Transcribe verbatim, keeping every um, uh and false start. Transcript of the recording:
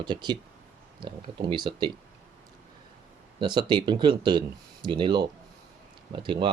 จะคิด นะก็ต้องมีสติ นะสติเป็นเครื่องตื่นอยู่ในโลก หมายถึงว่า